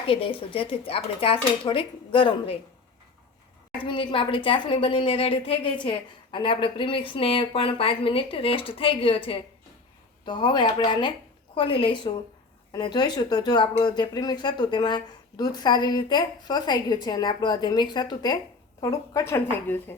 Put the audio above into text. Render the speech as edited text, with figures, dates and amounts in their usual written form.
ઢાંકી દઈશું, જેથી આપણે ચાસણી થોડીક ગરમ રહે. 5 મિનિટમાં આપણી ચાસણી બનીને રેડી થઈ ગઈ છે અને આપણે પ્રીમિક્સને પણ 5 મિનિટ રેસ્ટ થઈ ગયો છે. તો હવે આપણે આને ખોલી લઈશું અને જોઈશું તો જો આપણું જે પ્રીમિક્સ હતું તેમાં દૂધ સારી રીતે શોષાઈ ગયું છે અને આપણું આ જે મિક્સ હતું તે થોડુંક કઠણ થઈ ગયું છે.